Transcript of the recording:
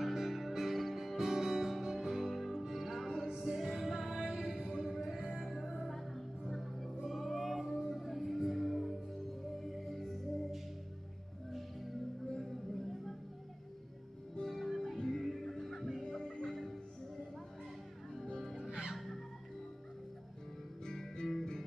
I will stand by you forever. Oh, you can say I never run away. You can say.